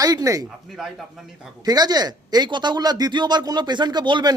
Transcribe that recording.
Right নেই। আপনি right আপনার নিয়ে থাকুন। ঠিক আছে, এই কথাগুলো দ্বিতীয়বার কোনো পেশেন্টকে বলবেন।